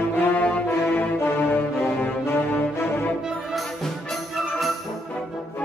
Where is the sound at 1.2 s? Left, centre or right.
Left.